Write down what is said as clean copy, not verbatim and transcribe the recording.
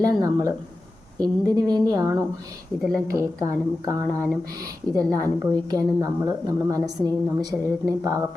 നമ്മൾ എന്തിനു വേണ്ടിയാണോ ഇതെല്ലാം കേൾക്കാനും കാണാനും ഇതെല്ലാം അനുഭവിക്കാനും നമ്മൾ നമ്മുടെ മനസ്സിനെയും നമ്മുടെ ശരീരത്തിനെയും.